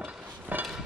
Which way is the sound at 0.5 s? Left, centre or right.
Right.